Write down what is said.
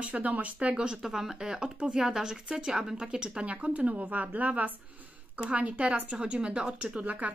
Świadomość tego, że to Wam odpowiada, że chcecie, abym takie czytania kontynuowała dla Was. Kochani, teraz przechodzimy do odczytu dla kart.